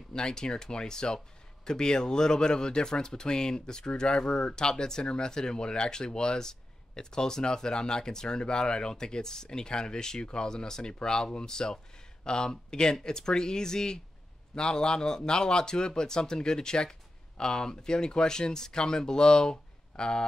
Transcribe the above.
19 or 20. So could be a little bit of a difference between the screwdriver top dead center method and what it actually was. It's close enough that I'm not concerned about it. I don't think it's any kind of issue causing us any problems. So again, it's pretty easy. Not a lot to it, but something good to check. If you have any questions, comment below.